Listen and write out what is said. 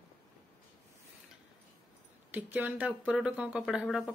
ଟିକେ ମାନେ ତା ଉପରେ ଗୋଟେ କ'ଣ କପଡ଼ା ଫପଡ଼ା।